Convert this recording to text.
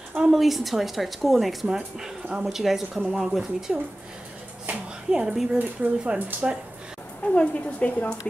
At least until I start school next month, which you guys will come along with me too. So yeah, it'll be really, really fun. But I'm going to get this bacon off.